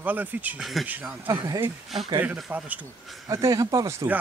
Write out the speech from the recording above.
Wel een fietsje hier staan. Oké. Tegen de paddenstoel. Oh, tegen een paddenstoel? Ja.